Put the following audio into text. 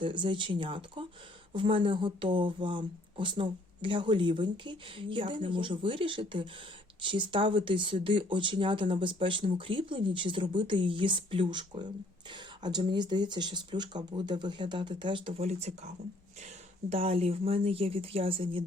Зайченятко. В мене готова основа для голівоньки. Ніяк не можу вирішити, чи ставити сюди оченята на безпечному кріпленні, чи зробити її сплюшкою. Адже мені здається, що сплюшка буде виглядати теж доволі цікаво. Далі в мене є відв'язані